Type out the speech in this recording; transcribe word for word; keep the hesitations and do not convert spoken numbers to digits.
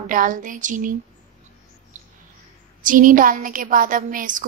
डाल दें चीनी। चीनी डालने के बाद अब मैं इसको।